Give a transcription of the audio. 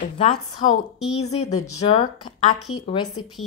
That's how easy the jerk ackee recipe